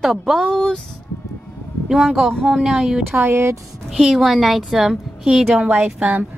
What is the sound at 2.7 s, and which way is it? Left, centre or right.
Speech, centre.